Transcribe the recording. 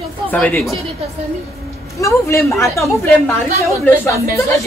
Ça veut dire quoi? De ta famille. Mais vous voulez, attends, vous voulez marier, vous voulez choisir.